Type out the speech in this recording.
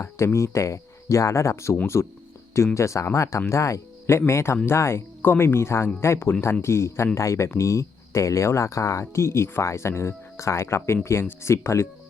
จะมีแต่ยาระดับสูงสุด จึงจะสามารถทำได้ และแม้ทำได้ก็ไม่มีทางได้ผลทันทีทันใดแบบนี้ แต่แล้วราคาที่อีกฝ่ายเสนอขายกลับเป็นเพียง10ผลึก